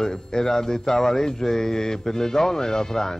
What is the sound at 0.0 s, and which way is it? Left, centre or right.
Speech, centre.